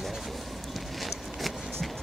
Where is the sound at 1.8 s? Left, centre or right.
Centre.